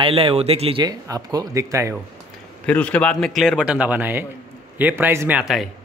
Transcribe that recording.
आया है वो देख लीजिए, आपको दिखता है वो। फिर उसके बाद में क्लियर बटन दबाना है, ये प्राइस में आता है।